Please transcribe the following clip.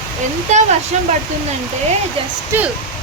ఎంత వర్షం పడుతుందంటే జస్ట్.